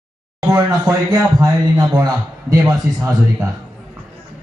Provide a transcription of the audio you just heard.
Aparna Saikia, Violina Bora, Debashish Hazarika.